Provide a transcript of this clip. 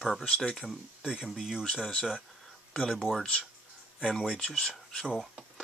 Purpose. They can be used as billyboards and wedges. So.